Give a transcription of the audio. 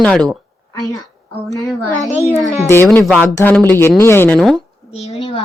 ఉన్నాడు. ఆయన అవునను వాడై ఉన్నాడు. దేవుని వాగ్దానములు ఎన్ని అయినను దేవుని.